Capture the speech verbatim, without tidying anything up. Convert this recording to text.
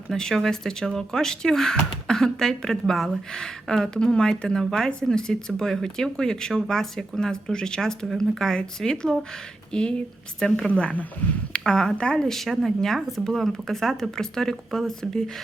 На що вистачило коштів, та й придбали. Тому майте на увазі, носіть з собою готівку, якщо у вас, як у нас, дуже часто вимикають світло і з цим проблеми. А далі ще на днях, забула вам показати, в просторі купила собі.